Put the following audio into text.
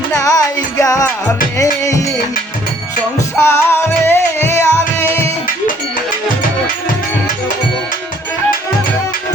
নাই গারে সংসারে আরে।